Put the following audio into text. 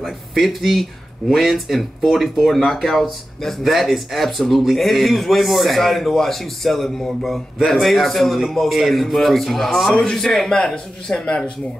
Like 50 wins and 44 knockouts. That is absolutely insane. He was way more exciting to watch. He was selling more, bro. That is absolutely selling the most. In freaking. So what you saying matters? What you saying matters more?